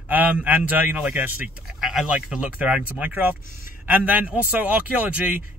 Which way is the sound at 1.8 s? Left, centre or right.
Centre.